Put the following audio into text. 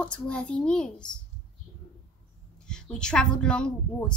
Worthy news. We travelled along water.